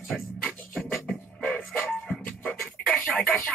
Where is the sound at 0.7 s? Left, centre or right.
Centre.